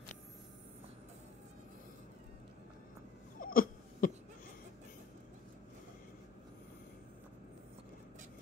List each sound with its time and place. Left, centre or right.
3.3 s hiccup: left